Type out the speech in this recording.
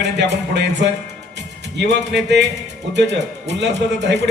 विनंती, आपण पुढे यायचं. युवक नेते उद्योजक उल्हासदादा धायगुडे.